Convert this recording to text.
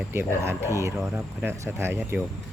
เตรียมสถานที่รอรับคณะศรัทธาญาติโยม